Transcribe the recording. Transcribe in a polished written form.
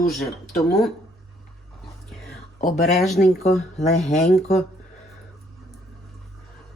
Дуже. Тому обережненько, легенько.